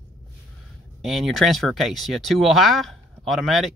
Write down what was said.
And your transfer case. You have two-wheel high, automatic.